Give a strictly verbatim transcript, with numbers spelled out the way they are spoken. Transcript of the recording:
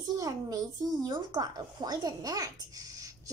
Had Maisie, you've got quite a neck.